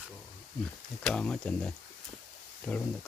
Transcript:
Ko mas cov ntawd rau lub ntawm.